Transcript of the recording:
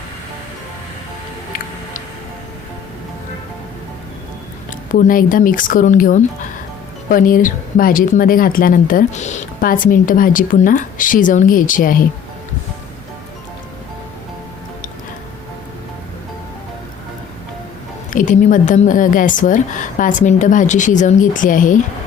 पुन्हा एकदा मिक्स करून घेऊन पनीर भाजीमध्ये घातल्यानंतर 5 मिनटं भाजी पुन्हा शिजवून घ्यायची आहे. इथे मी मध्यम गॅसवर 5 मिनटं भाजी शिजवून घेतली आहे.